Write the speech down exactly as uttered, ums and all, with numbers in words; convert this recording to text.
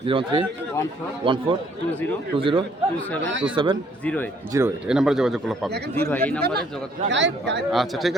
Zero one three one four one four two zero two zero two seven two seven zero eight. Zero eight এই নাম্বারে যোগাযোগ করলে পাবে। জি ভাই, এই নাম্বারে যোগাযোগ। আচ্ছা, ঠিক।